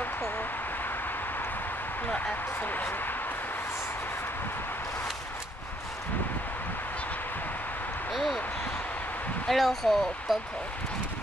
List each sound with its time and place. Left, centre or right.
2.6 s speech: left
8.1 s a sound: centre
9.5 s speech: centre